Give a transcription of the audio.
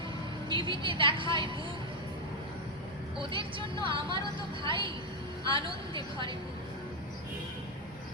টিভিতে দেখায় মুখ, ওদের জন্য আমারও তো ভাই আনন্দে ভরে বুক।